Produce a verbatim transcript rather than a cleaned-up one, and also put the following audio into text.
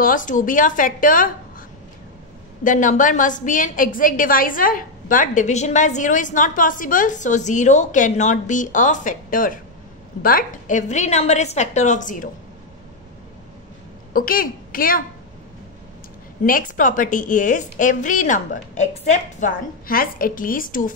Because to be a factor, the number must be an exact divisor, but division by zero is not possible, so zero cannot be a factor. But every number is factor of zero. Okay, clear? Next property is every number except one has at least two.